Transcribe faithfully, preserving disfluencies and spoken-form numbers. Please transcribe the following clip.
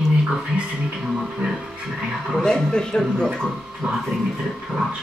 In je rekel, fejst si nekaj ne morem povedati. Sem rekla, ja, prosim. Poglejte še In je tako dva, tri metre preveč.